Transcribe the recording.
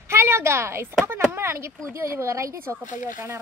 Hello guys, അപ്പോൾ നമ്മളാണെങ്കിൽ പുതിയൊരു വെറൈറ്റി ചോക്കപ്പയ്യായിട്ടാണ്.